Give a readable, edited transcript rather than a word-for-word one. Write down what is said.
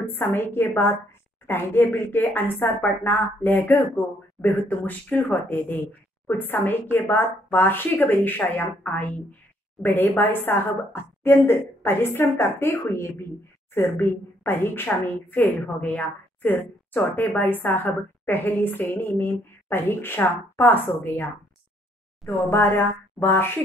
कुछ समय के बाद टाइम टेबल के अनुसार पढ़ना लेखक को बहुत मुश्किल होते थे। कुछ समय के बाद वार्षिक परीक्षाएं आई। बड़े भाई साहब अत्यंत परिश्रम करते हुए भी फिर भी परीक्षा में फेल हो गया। फिर छोटे भाई साहब पहली श्रेणी में परीक्षा पास हो गया। दोबारा वार्षिक।